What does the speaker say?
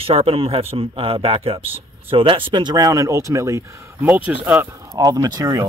Sharpen them or have some backups. So that spins around and ultimately mulches up all the material.